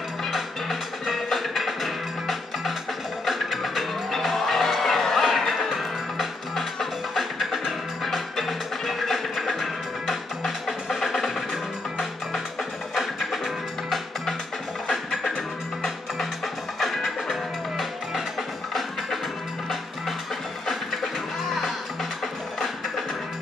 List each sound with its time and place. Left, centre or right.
0.2 s music: centre
12.9 s music: centre
14.9 s music: centre
16.8 s music: centre